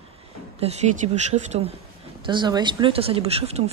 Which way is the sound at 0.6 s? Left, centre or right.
Right.